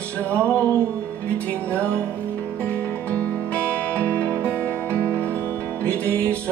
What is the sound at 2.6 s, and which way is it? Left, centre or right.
Music, centre.